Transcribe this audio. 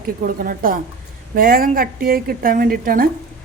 കൊടുക്കണം കേട്ടോ. വേഗം കട്ടിയായി കിട്ടാൻ വേണ്ടിയിട്ടാണ്.